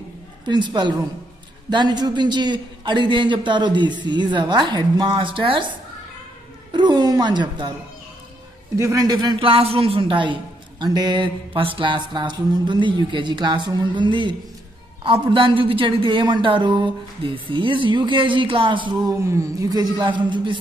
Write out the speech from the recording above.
Principal room. దాన్ని చూపించి అడిగితే ఏం చెప్తారు? This is our head master's room అని చెప్తారు. Different different class rooms ఉంటాయి. అంటే first class class room ఉంటుంది, UKG class room ఉంటుంది. అప్పుడు దాన్ని చూపించి అడిగితే ఏమంటారు? This is UKG class room. UKG class room చూపిస్తే.